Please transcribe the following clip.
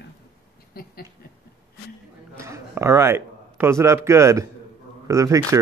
All right, pose it up good for the picture.